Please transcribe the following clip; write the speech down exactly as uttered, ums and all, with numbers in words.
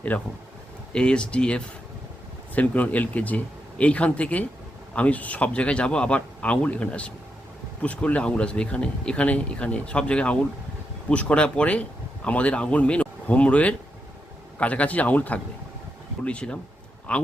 এরকম A S D F semicolon L K J। এইখান থেকে আমি সব জায়গায় যাব, আবার আঙুল এখানে আসবে, পুশ করলে আঙুল আসবে এখানে, এখানে, এখানে, সব জায়গায় আঙুল পুশ করার পরে আমাদের আঙুল মেন হোম রোয়ের কাছাকাছি আঙুল থাকবে। বলেছিলাম। আঙুল।